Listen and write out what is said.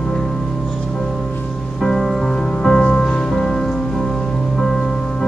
(no speech)